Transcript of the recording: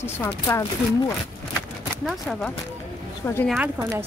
Ils sont pas un peu mous. Hein. Non, ça va. Parce qu'en général, quand on a